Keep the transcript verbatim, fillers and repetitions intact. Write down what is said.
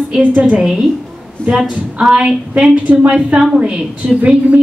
Is the day that I thank to my family to bring me.